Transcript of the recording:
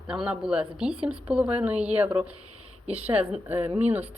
А вона була з 8,5 євро. І ще мінус.